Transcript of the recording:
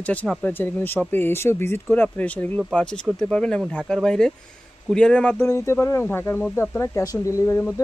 চাচ্ছেন আপনারা চাইলে কিন্তু শপে এসেও ভিজিট করে আপনারা এই শাড়িগুলো পারচেজ করতে পারবেন এবং ঢাকার বাইরে কুরিয়ারের মাধ্যমে নিতে পারবেন এবং ঢাকার মধ্যে আপনারা ক্যাশ অন ডেলিভারির মধ্যে।